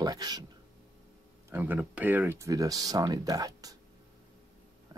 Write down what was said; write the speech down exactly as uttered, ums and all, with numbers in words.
Reflection. I'm gonna pair it with a Sony D A T.